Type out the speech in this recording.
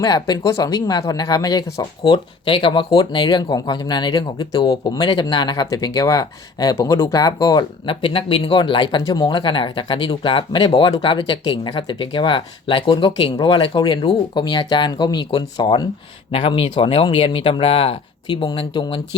ไม่เป็นโค้ชสอนวิ่งมาราธอนนะครับไม่ใช่สอนโค้ชใช้คำว่าโค้ชในเรื่องของความชำนาญในเรื่องของคริปโตผมไม่ได้ชำนาญนะครับแต่เพียงแค่ว่าผมก็ดูกราฟก็นับเป็นนักบินก็หลายพันชั่วโมงแล้วกันนะจากการที่ดูกราฟไม่ได้บอกว่าดูกราฟแล้วจะเก่งนะครับแต่เพียงแค่ว่าหลายคนก็เก่งเพราะว่าอะไรเขาเรียนรู้เขามีอาจารย์เขามีคนสอนนะครับมีสอนในห้องเรียนมีตำราพี่บงนันจงวันชี